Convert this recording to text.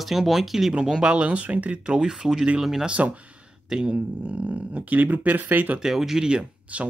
Tem um bom equilíbrio, um bom balanço entre throw e flood de iluminação. Tem um equilíbrio perfeito até, eu diria. São